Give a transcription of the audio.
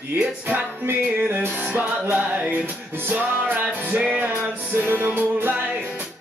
It's caught me in a spotlight. It's alright dancing in the moonlight.